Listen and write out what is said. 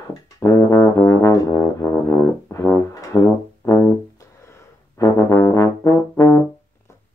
(no speech)